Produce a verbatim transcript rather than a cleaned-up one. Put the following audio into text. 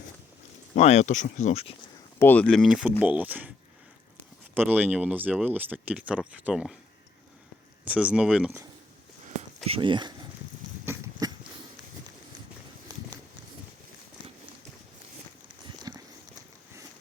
Ну, а я то що, знову ж таки, поле для міні-футболу. От. В Перлині воно з'явилось так кілька років тому. Це з новинок, що є.